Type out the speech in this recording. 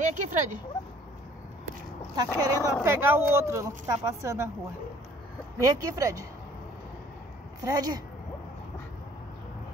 Vem aqui, Fred. Tá querendo pegar o outro que tá passando na rua. Vem aqui, Fred. Fred.